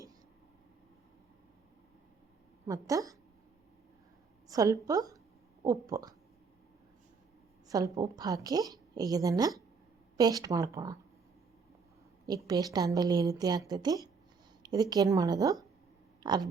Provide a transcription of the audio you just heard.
ಮತ್ತು ಸ್ವಲ್ಪ ಉಪ್ಪು ಹಾಕಿ ಈಗ ಇದನ್ನು ಪೇಸ್ಟ್ ಮಾಡ್ಕೊಳ್ಳೋಣ. ಈಗ ಪೇಸ್ಟ್ ಆದಮೇಲೆ ಈ ರೀತಿ ಆಗ್ತೈತಿ. ಇದಕ್ಕೇನು ಮಾಡೋದು, ಅರ್ಧ.